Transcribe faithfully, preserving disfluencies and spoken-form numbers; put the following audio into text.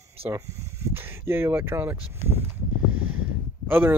So, yay electronics. Other